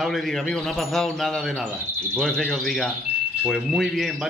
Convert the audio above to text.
Hable y diga, amigo, no ha pasado nada de nada. Y puede ser que os diga, pues muy bien, va.